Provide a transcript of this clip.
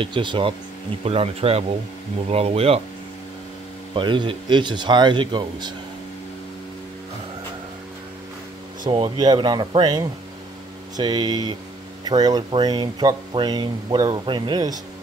Take this up and you put it on the travel, you move it all the way up. But it's as high as it goes. So if you have it on a frame, say trailer frame, truck frame, whatever frame it is,